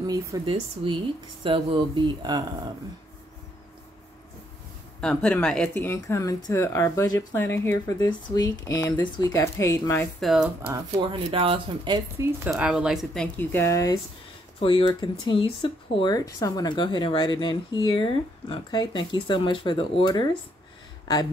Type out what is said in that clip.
Me for this week. So we'll be putting my Etsy income into our budget planner here for this week. And this week I paid myself $400 from Etsy. So I would like to thank you guys for your continued support. So I'm going to go ahead and write it in here. Okay, thank you so much for the orders. I